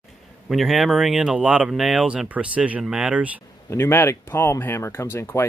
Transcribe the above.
When you're hammering in a lot of nails and precision matters, the pneumatic palm hammer comes in quite